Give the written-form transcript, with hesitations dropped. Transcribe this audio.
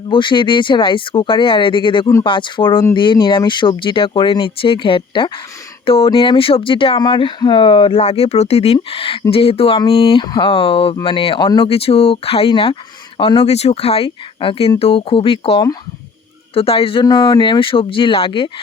বসিয়ে দিয়েছে রাইস কুকারে। আর এদিকে দেখুন পাঁচ ফোড়ন দিয়ে নিরামিষ সবজিটা করে নিচ্ছে ঘ্যাটটা। তো নিরামিষ সবজিটা আমার লাগে প্রতিদিন, যেহেতু আমি মানে অন্য কিছু খাই না, অন্য কিছু খাই কিন্তু খুবই কম, তো তাই জন্য নিরামিষ সবজি লাগে।